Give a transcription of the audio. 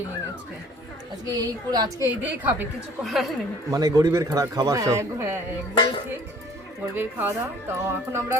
আজকে আজকে এই করে আজকে এই দিয়েই খাবে, কিছু করার নেই। মানে গরিবের খাবার সব। হ্যাঁ, একদমই ঠিক, গরিবের খাওয়া দাওয়া। তো এখন আমরা।